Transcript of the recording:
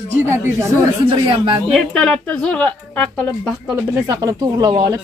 Jina dedi, zo'r sindirganman. Ertalabda zo'rg'a aqilib, baqilib, bir narsa qilib to'g'irlab olib.